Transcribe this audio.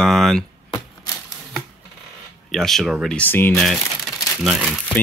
Y'all should already seen that. Nothing